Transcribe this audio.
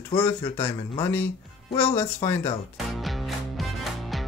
Worth your time and money? Well, let's find out.